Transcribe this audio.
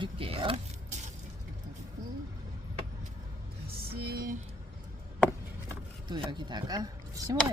버릴게요. 버리고 다시 또 여기다가 심어요.